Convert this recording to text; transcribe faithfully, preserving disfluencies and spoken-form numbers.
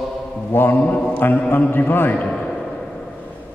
One and undivided.